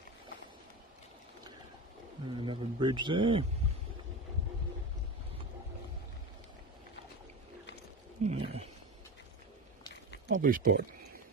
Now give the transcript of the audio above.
Another bridge there. Yeah. Lovely spot.